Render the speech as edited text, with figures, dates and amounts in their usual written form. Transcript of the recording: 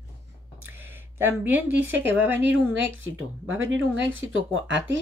También dice que va a venir un éxito, va a venir un éxito a ti.